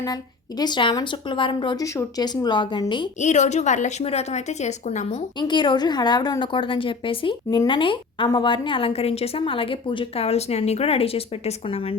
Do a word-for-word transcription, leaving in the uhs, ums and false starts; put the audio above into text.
ఇది శ్రావణ శుక్రవారం రోజు షూట్ చేసిన వ్లాగ్ అండి. ఈ రోజు వరలక్ష్మి వ్రతం అయితే చేసుకున్నాము. ఇంక ఈ రోజు హడావిడి ఉండకూడదని చెప్పేసి నిన్ననే అమ్మవారిని అలంకరించేసాం. అలాగే పూజకు కావాల్సిన అన్ని కూడా రెడీ చేసి పెట్టేసుకున్నామండి.